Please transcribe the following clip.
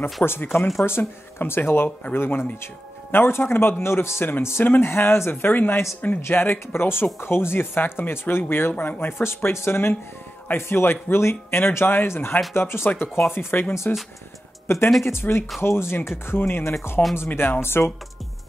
And of course, if you come in person, come say hello. I really want to meet you. Now we're talking about the note of cinnamon. Cinnamon has a very nice, energetic, but also cozy effect on me. It's really weird. When I first sprayed cinnamon, I feel like really energized and hyped up, just like the coffee fragrances. But then it gets really cozy and cocoony, and then it calms me down. So